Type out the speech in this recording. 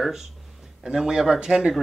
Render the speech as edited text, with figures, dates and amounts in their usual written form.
And then we have our 10 degree.